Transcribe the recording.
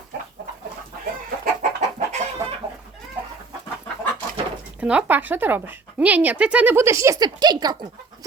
Кнопа, що ти робиш? Ні, ні, ти це не будеш їсти, кинь каку!